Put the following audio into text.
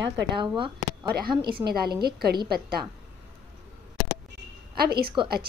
कटा हुआ, और हम इसमें डालेंगे कड़ी पत्ता। अब इसको अच्छे